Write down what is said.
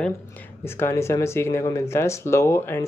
इस कहानी से हमें सीखने को मिलता है, slow and.